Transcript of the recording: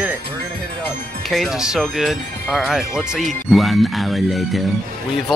We're gonna hit it up. Cane's is so good. All right, let's eat. 1 hour later. We've